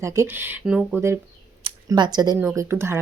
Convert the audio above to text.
থাকে। নখ ওদের বাচ্চাদের নখ একটু ধারালো।